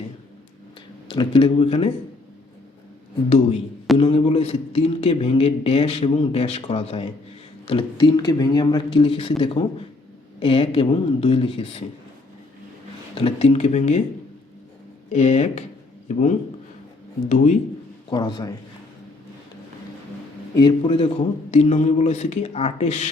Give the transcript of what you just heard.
তাহলে কী লিখবো এখানে? 2। 2 নঙে বলা হয়েছে 3কে ভেঙে ড্যাশ এবং ড্যাশ করা যায়। তাহলে 3কে ভেঙে আমরা কি লিখেছি দেখো, 1 এবং 2 লিখেছি। তাহলে 3কে ভেঙে 1 এবং 2 করা যায়। এরপরে দেখো 3 নঙে বলা হয়েছে কি 8-এর।